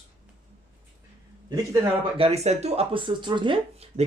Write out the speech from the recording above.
Jadi kita dah dapat garisan tu, apa seterusnya?